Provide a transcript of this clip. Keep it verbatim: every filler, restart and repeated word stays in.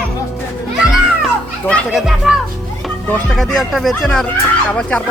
দশ টাকা দশ টাকা দিয়ে একটা বেচেন আর আবার চার।